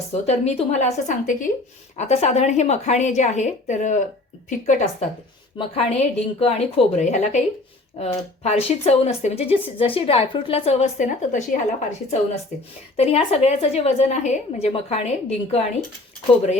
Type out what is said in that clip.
असतो. तर मी तुम्हाला असं सांगते की आता साधारण हे मखाणे जे आहे तर फिक्कट असतात. मखाणे, डिंक आणि खोबरं ह्याला काही फारशी चव नसते. म्हणजे जशी ड्रायफ्रूटला चव असते ना, तर तशी ह्याला फारशी चव नसते. तर ह्या सगळ्याचं जे वजन आहे म्हणजे मखाणे, डिंक आणि खोबरं.